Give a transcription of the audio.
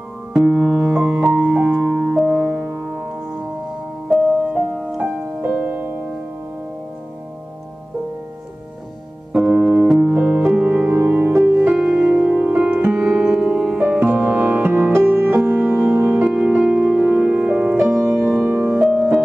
(no speech)